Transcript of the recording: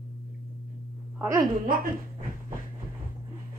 I didn't do nothing.